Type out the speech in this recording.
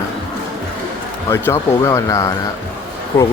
หอยจ้อปูแม่วันนานะฮะครัว